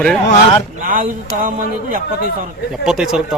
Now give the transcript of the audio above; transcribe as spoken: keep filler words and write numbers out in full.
ನಾವು ಇದು ತಗೊಂಬಂದಿದ್ದು ಎಪ್ಪತ್ತೈದು ಸಾವಿರ. ಎಪ್ಪತ್ತೈದು ಸಾವಿರ.